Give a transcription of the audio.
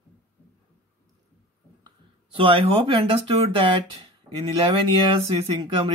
So I hope you understood that in 11 years his income